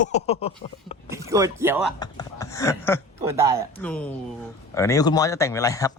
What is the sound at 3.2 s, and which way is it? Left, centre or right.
Speech, centre.